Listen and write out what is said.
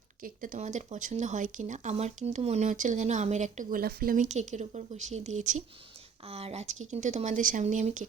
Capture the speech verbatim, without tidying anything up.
কেকটা তোমাদের পছন্দ হয় কি না। আমার কিন্তু মনে হচ্ছিলো যেন আমের একটা গোলাপ ফুল আমি কেকের ওপর বসিয়ে দিয়েছি। আর আজকে কিন্তু তোমাদের সামনে আমি কেক।